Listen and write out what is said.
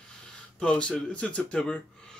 Posted. It's in September.